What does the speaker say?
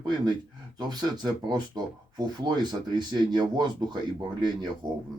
Припинить, то все це просто фуфло і сотрясение воздуха і бурление говн.